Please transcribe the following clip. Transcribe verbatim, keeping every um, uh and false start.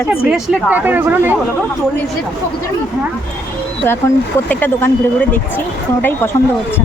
Bracelet টাইপের ওগুলো নেই। তো এখন প্রত্যেকটা দোকান ঘুরে ঘুরে দেখছি, কোনোটাই পছন্দ হচ্ছে।